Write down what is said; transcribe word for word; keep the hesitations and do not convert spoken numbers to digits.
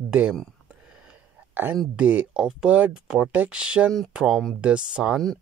them, and they offered protection from the sun.